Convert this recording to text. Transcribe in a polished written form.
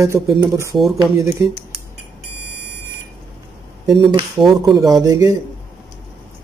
तो pin number 4 को हम ये देखें, पिन नंबर 4 को लगा देंगे।